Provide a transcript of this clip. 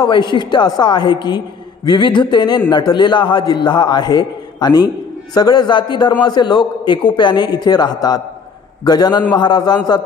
वैशिष्ट्य असं आहे की विविधतेने नटलेला हा जिल्हा आहे आणि सगळे जाती धर्माचे लोक एकोप्याने इथे राहतात. गजानन महाराजांचा.